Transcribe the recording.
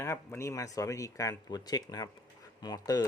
นะครับ วันนี้มาสอนวิธีการตรวจเช็คนะครับ มอเตอร์